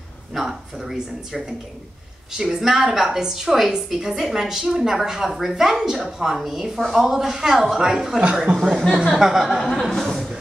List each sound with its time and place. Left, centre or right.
0.3 s speech: centre
2.3 s a woman's voice: centre
8.5 s speech: right
8.9 s a woman's voice: centre
9.6 s speech: centre